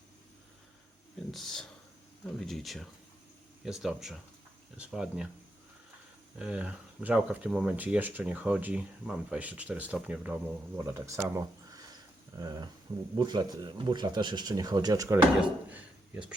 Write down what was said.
Więc no widzicie, jest dobrze, jest ładnie. Grzałka w tym momencie jeszcze nie chodzi. Mam 24 stopnie w domu, woda tak samo. Butla też jeszcze nie chodzi, aczkolwiek jest.